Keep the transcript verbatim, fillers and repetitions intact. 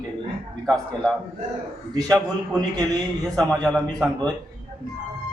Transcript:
केली, विकास केला. दिशाभूल कोणी केली हे समाजाला मी सांगतोय.